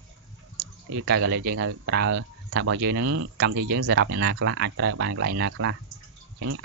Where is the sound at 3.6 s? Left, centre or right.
Right.